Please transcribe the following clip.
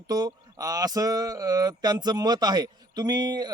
असं त्यांचं मत आहे. तुम्ही.